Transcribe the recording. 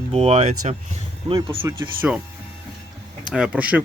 Відбувається. Ну і по суті все. Прошивка.